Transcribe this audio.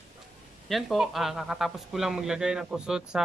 Yan po, kakatapos ko lang maglagay ng kusot sa